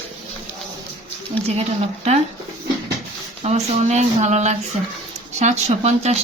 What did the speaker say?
এই যে ক্যাটালগটা আমার অনেক ভালো লাগছে। 750।